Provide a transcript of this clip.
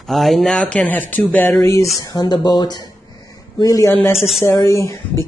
I now can have two batteries on the boat. Really unnecessary.